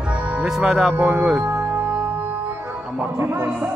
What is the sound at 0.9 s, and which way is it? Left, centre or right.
Speech, right.